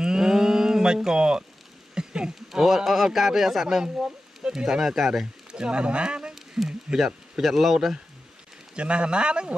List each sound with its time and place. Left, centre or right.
0.0 s cattle: centre
2.0 s a sound: centre
2.5 s a man's voice: centre
3.8 s speech: centre
4.6 s a man's voice: centre
5.2 s speech: right
6.5 s a sound: centre
7.3 s a man's voice: centre
8.7 s speech: right